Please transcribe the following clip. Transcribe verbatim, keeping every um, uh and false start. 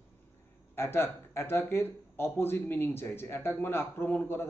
Attack, অ্যাটাকের opposite meaning চাইছে। Attack মানে আক্রমণ করা।